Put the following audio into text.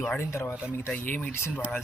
వాడిన తర్వాత మిగతా ఏ మెడిసిన్ వాడాల్సి.